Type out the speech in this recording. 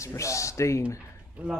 It's pristine.